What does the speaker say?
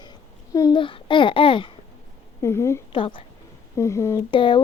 Да. Угу, так. Угу, де.